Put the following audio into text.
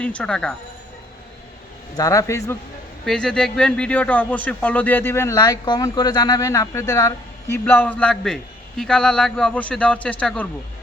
300 টাকা। যারা ফেসবুক পেজে দেখবেন ভিডিওটা অবশ্যই ফলো দিয়ে দিবেন, লাইক কমেন্ট করে জানাবেন আপনাদের আর কি ব্লাউজ লাগবে, কি কালার লাগবে, অবশ্যই দেওয়ার চেষ্টা করব।